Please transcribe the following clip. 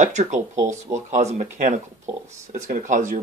Electrical pulse will cause a mechanical pulse. It's going to cause your